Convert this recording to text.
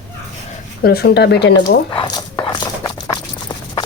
রসুনটা বেটে নেব।